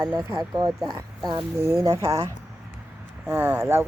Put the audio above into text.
นะคะก็จะตามนี้นะคะ เรา